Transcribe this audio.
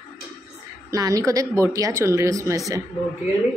नानी को देख, बोटियाँ चुन रही उसमें से। बोटियाँ नहीं।